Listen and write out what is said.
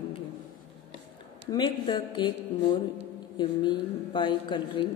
Make the cake more yummy by colouring.